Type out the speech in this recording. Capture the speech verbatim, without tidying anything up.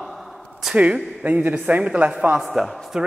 Two, then you do the same with the left faster. Three.